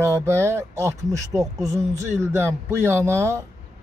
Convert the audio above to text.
Bərabər 69-cu ildən bu yana.